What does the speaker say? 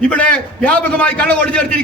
ഇവിടെ വ്യാപകമായി കള്ളവോട്ട് ചേർത്തിരിക്കുന്നു.